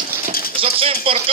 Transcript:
За цим парканом.